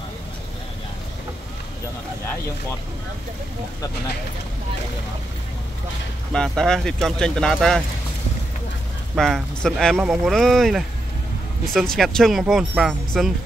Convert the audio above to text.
យើងអត់អាយើងបត់មកដិតណា បាទតើរៀបចំចេញតាណាតើបាទម៉ាស៊ីនអែមបងប្អូនអើយណាម៉ាស៊ីនស្ងាត់ឈឹងបងប្អូនបាទម៉ាស៊ីន។